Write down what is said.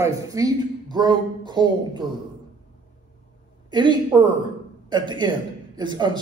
My feet grow colder. Any at the end is